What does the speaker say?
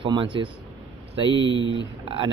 Performances sahii.